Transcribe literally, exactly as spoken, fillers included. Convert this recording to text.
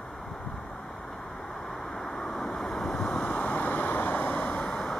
(no speech)